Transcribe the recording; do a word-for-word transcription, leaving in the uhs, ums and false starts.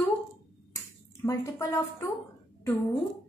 Multiple of two, two.